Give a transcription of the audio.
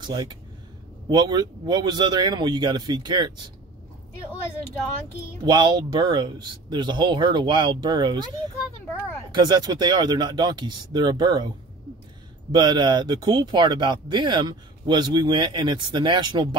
Like, what was the other animal you got to feed carrots? It was a donkey. Wild burros. There's a whole herd of wild burros. Why do you call them burros? Because that's what they are. They're not donkeys. They're a burro. But the cool part about them was we went, and it's the National